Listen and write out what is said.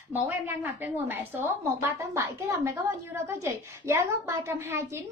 Mẫu em đang mặc trên người mã số 1387. Cái đầm này có bao nhiêu đâu các chị? Giá gốc 329.